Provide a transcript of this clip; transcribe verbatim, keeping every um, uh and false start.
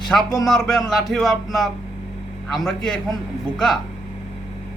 সাপও মারবেন, লাঠিও আপনার। আমরা কি এখন বোকা?